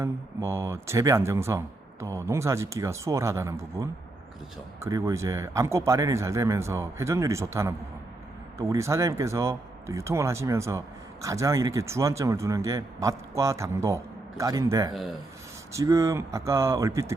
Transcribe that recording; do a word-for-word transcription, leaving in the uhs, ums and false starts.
뭐 재배 안정성, 또 농사 짓기가 수월하다는 부분, 그렇죠. 그리고 이제 암꽃 발현이 잘 되면서 회전율이 좋다는 부분, 또 우리 사장님께서 또 유통을 하시면서 가장 이렇게 주안점을 두는 게 맛과 당도, 그렇죠. 깔인데 예. 지금 아까 얼핏.